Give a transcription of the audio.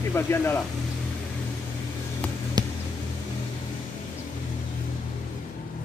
Di bagian dalam.